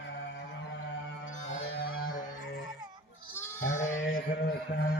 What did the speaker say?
Rama Rama Hare Hare. Hare Krishna.